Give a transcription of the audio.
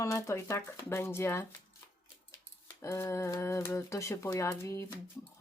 To i tak będzie, to się pojawi.